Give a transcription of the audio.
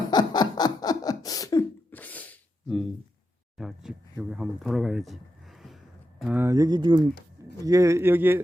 자, 여기 한번 돌아가야지. 아, 여기 지금 이게 여기.